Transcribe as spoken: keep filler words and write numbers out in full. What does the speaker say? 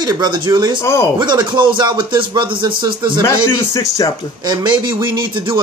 It, Brother Julius. Oh. We're going to close out with this, brothers and sisters. And maybe, Matthew the sixth chapter. And maybe we need to do a